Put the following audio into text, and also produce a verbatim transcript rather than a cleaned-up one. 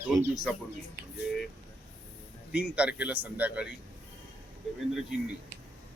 दोन दिवसापूर्वी म्हणजे तीन तारखेला संध्याकाळी देवेंद्रजींनी.